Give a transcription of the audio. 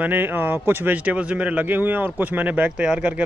मैंने कुछ वेजिटेबल्स जो मेरे लगे हुए हैं और कुछ मैंने बैग तैयार करके।